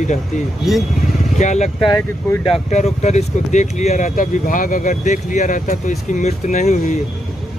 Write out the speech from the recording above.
रहती। जी। क्या लगता है कि कोई डॉक्टर वॉक्टर इसको देख लिया रहता, विभाग अगर देख लिया रहता तो इसकी मृत्यु नहीं हुई?